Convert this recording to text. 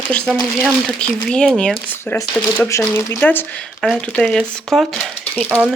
Też zamówiłam taki wieniec, teraz tego dobrze nie widać, ale tutaj jest kot i on.